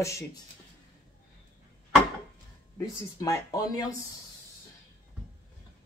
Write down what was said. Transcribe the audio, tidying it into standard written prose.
Wash it. This is my onions.